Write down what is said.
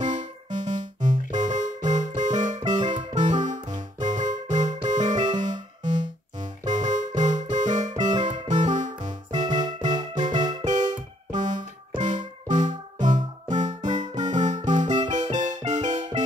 (no speech)